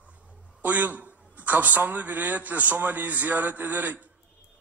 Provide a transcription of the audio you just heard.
O yıl kapsamlı bir heyetle Somali'yi ziyaret ederek.